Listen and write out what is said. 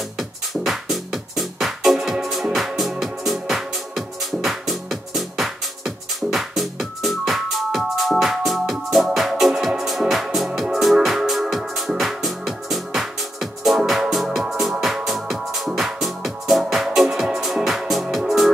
(no speech)